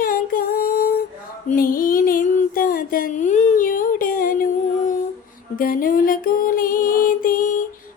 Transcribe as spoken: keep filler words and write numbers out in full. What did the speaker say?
నేనెంత ధన్యుడను, గనులకు లేది.